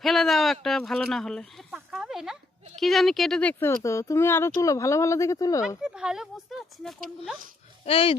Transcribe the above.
ফেলে দাও একটা, ভালো না হলে। পাকা হবে না? কি জানি, কেটে দেখতে হতো। তুমি আরো তুলো, ভালো ভালো দেখে তুলো। ভালো বুঝতে পারছি না কোনগুলো। এই।